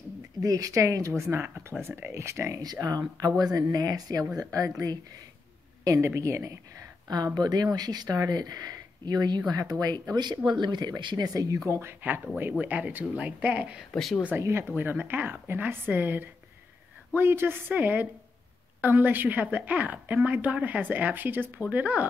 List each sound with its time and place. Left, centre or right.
0.4 s a woman's voice: right
2.6 s speech: right
5.9 s speech: right
7.3 s speech: right
9.5 s speech: right
10.1 s speech: right
11.8 s speech: right
13.9 s speech: centre
14.4 s a woman's voice: right